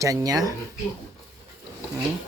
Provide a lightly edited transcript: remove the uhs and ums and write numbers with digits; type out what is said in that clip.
Tiyan niya.